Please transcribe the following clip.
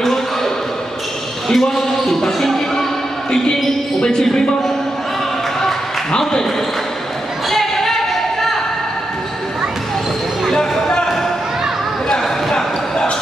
Iwan, to Thinking, thinking, offensive rebound. Mountain.